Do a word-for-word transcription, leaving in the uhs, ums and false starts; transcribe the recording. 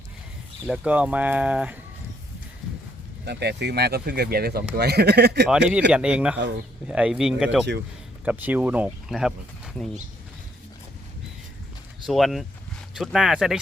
แล้วก็มา ตั้งแต่ซื้อมาก็เพิ่งจะเปลี่ยนไปสองตัว อ๋อ นี่พี่เปลี่ยนเองเนาะ ครับผม ไอ้วิงกระจก ชิว กับชิวโหนกนะครับ นี่ ส่วนชุดหน้า ZX.